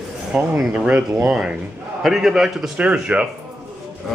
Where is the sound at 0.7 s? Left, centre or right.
Right.